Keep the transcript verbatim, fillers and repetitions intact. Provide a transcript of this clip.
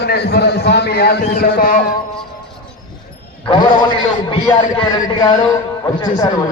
వెంకటేశ్వర స్వామి ఆశీస్సులతో గౌరవనీయులు బిఆర్కే రెడ్డి గారు వచ్చేసారు.